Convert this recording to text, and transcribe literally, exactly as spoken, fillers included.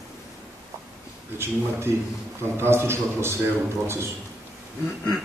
Da ćemo imati fantastičnu atmosferu u procesu.